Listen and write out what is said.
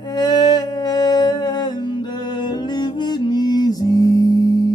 And the living easy.